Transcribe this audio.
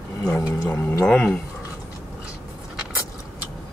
Nom nom nom.